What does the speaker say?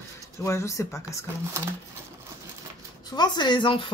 Ouais, je sais pas qu'est-ce qu'elle entend. Souvent, c'est les enfants.